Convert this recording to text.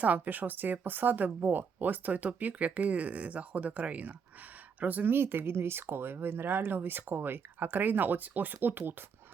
Сам пішов з цієї посади, бо ось той тупік, в який заходить країна. Розумієте, він військовий, він реально військовий, а країна ось отут.